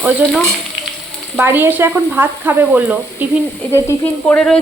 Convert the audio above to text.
ওই জন্য বাড়ি এসে এখন ভাত খাবে বললো। টিফিন, এই যে টিফিন পড়ে রয়েছে।